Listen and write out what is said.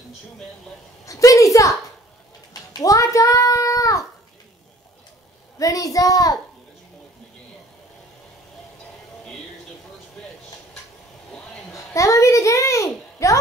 Vinny's up! Walk off! Vinny's up! That might be the game! No!